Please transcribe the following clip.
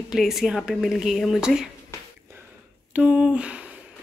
Place यहाँ पे मिल गई है मुझे। तो।